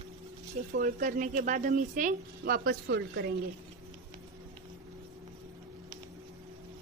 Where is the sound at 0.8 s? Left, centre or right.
Right.